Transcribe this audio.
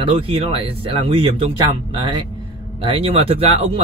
Đôi khi nó lại sẽ là nguy hiểm trong trăm đấy. Đấy, nhưng mà thực ra ông.